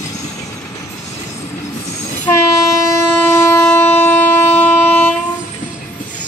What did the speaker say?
(no speech)